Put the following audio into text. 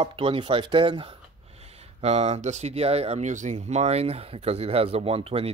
Up 2510. The CDI, I'm using mine because it has a 120